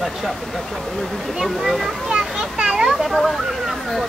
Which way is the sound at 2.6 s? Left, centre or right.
Centre.